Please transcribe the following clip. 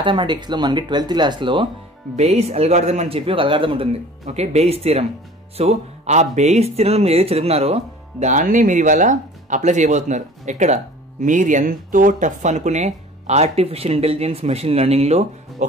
మ్యాథమెటిక్స్లో మనకి 12th క్లాస్లో base algorithm అని చెప్పి ఒక అల్గారిథం ఉంటుంది. Okay, base theorem. So ఆ బేస్ థీరం మీరు ఏది చదువుకున్నారో దాన్ని మీరు ఇవాళ అప్లై చేయబోతున్నారు. ఎక్కడ మీరు ఎంతో టఫ్ అనుకునే artificial intelligence machine లెర్నింగ్లో.